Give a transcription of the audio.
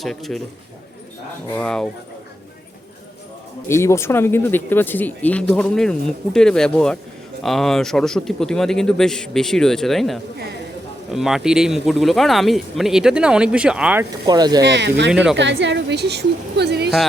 Actually. Wow, এই বছর আমি কিন্তু দেখতে পাচ্ছি যে এই ধরনের মুকুটের ব্যবহার সরস্বতী প্রতিমাতে কিন্তু বেশ বেশি রয়েছে, তাই না? মাটির এই মুকুটগুলো, কারণ আমি মানে এটাতে না অনেক বেশি আর্ট করা যায় আর কি, বিভিন্ন রকম। কাজে আরো বেশি সূক্ষ্ম জিনিস। হ্যাঁ।